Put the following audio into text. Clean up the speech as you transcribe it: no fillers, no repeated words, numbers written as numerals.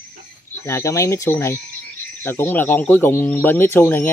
Là cái máy Mitsu này là cũng là con cuối cùng bên Mitsu này nha.